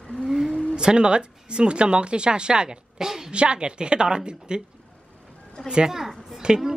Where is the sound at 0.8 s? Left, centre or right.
Right.